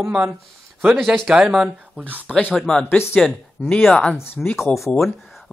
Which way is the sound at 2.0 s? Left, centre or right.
Right.